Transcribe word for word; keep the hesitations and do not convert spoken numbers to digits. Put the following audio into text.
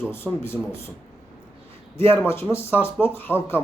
Olsun, bizim olsun. Diğer maçımız Sarpsborg HamKam.